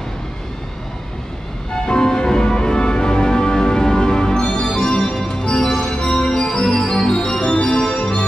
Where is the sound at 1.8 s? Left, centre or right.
Left.